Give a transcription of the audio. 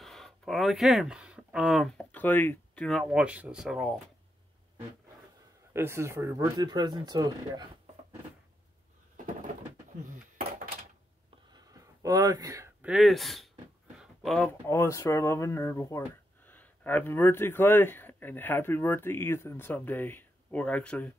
Finally came. Clay, do not watch this at all. This is for your birthday present, so yeah. Luck, peace, love, always for love and nerd war. Happy birthday, Clay, and happy birthday, Ethan, someday. Or actually,